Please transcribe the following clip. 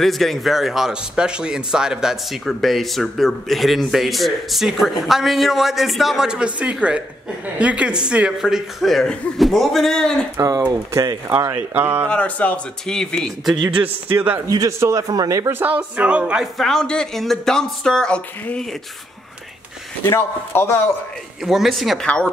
It is getting very hot, especially inside of that secret base or hidden base. Secret. I mean, you know what? It's not much of a secret. You can see it pretty clear. Moving in. Okay, all right. We got ourselves a TV. Did you just steal that? You just stole that from our neighbor's house? No, I found it in the dumpster. Okay, it's fine. You know, although we're missing a power